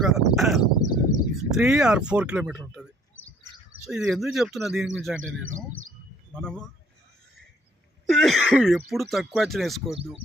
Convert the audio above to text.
3 are 4 kilometre ఉంటుంది. So ఇది ఎందుకు చెప్తున్నా దీని గురించి అంటే, మనము ఎప్పుడు తక్కువ అంచనా వేసుకోవద్దు.